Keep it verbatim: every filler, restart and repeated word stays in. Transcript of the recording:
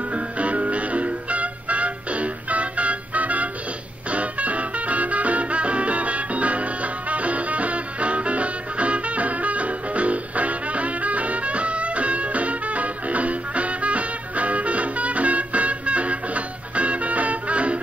(no speech)